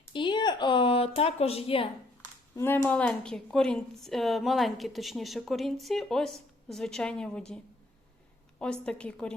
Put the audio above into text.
І також є немаленькі корінці, маленькі, точніше, корінці, ось в звичайній воді. Ось такі корінці.